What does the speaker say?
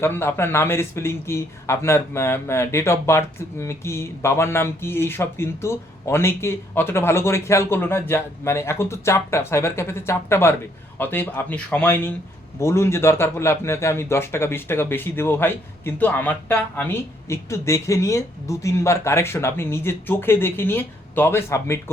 কারণ আপনার নামের স্পেলিং কি, আপনার date of birth কি, বাবার নাম কি, এইসব কিন্তু অনেকে অতটা ভালো করে খেয়াল করলো না। যা মানে এখন তো চাপটা, সাইবার ক্যাফেতে চাপটা বাড়বে। অতএব আপনি সময় নিন, বলুন যে দরকার পড়লে আপনাকে আমি 10 টাকা 20 টাকা বেশি দেবো ভাই, কিন্তু আমারটা আমি একটু দেখে নিয়ে দু তিনবার কারেকশন আপনি নিজের চোখে দেখে নিয়ে তবে সাবমিট।